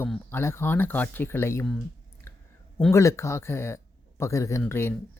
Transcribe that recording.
அழகான காட்சிகளையும் உங்களுக்காக பகிர்கின்றேன்.